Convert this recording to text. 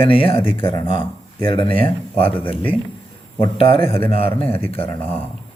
ಅಧಿಕರಣ ಎರಡನೆಯ ಪಾದದಲ್ಲಿ, ಒಟ್ಟಾರೆ 16ನೇ ಅಧಿಕರಣ.